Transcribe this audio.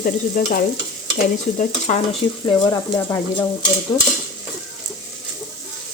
तरीसुद्धा चालेल, त्यानेसुद्धा छान अशी फ्लेवर आपल्या भाजीला उतरतो.